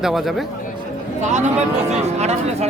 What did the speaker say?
দেওয়া যাবে? চা দাম ভাই 25, 18।